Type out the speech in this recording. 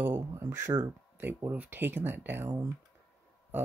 I'm sure they would have taken that down.